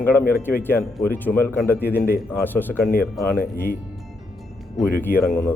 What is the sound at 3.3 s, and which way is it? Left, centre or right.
Speech, left.